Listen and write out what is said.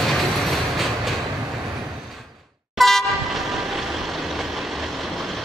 (no speech)